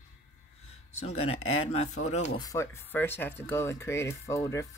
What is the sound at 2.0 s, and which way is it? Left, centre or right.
Speech, left.